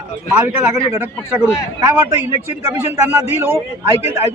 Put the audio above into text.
महाविकास आघाडी घटक पक्षाकडून. काय वाटतं, इलेक्शन कमिशन त्यांना देईल हो, ऐकेल?